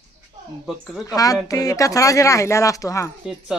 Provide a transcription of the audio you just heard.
बकरं हा, ती कचरा जे राहिलेला असतो हा. ते.